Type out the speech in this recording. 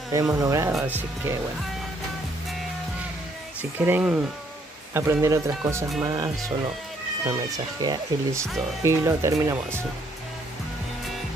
Lo hemos logrado, así que bueno. Si quieren aprender otras cosas más, solo me mensajea y listo. Y lo terminamos.